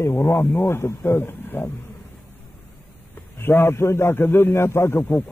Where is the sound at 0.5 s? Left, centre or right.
Left.